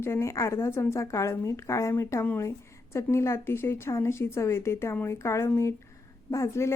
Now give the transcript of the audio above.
चमच्याने अर्धा चमचा काळं मीठ. काळ्या मिठामुळे चटणीला अतिशय छान अशी चव येते, त्यामुळे काळं मीठ भाजलेल्या.